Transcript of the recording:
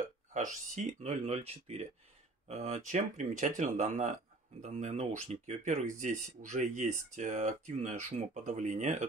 HC004. Чем примечательны данные наушники? Во-первых, здесь уже есть активное шумоподавление.